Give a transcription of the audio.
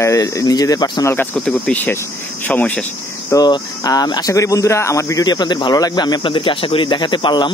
নিজেদের পার্সোনাল কাজ করতে করতেই শেষ, সময় শেষ। তো আশা করি বন্ধুরা আমার ভিডিওটি আপনাদের ভালো লাগবে। আমি আপনাদেরকে আশা করি দেখাতে পারলাম।